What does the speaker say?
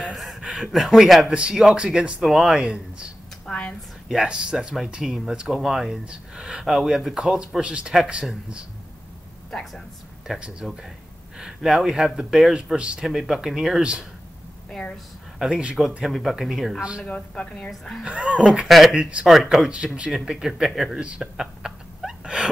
Now we have the Seahawks against the Lions. Lions. Yes, that's my team. Let's go Lions. We have the Colts versus Texans. Texans. Texans, okay. Now we have the Bears versus Tampa Bay Buccaneers. Bears. I think you should go with Tampa Bay Buccaneers. I'm going to go with the Buccaneers. Okay. Sorry, Coach Jim, she didn't pick your Bears.